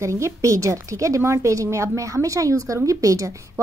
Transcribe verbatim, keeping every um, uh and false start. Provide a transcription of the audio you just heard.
करेंगे पेजर, ठीक है। डिमांड पेजिंग में अब मैं हमेशा यूज़ करूंगी पेजर।